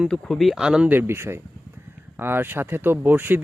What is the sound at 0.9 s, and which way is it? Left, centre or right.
Speech, right.